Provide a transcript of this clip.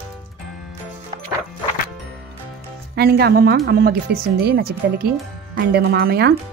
And ఇంకా అమ్మమ్మ gift ఇస్తుంది నా చిట్టి తల్లికి. అండ్ మా మామయ్య.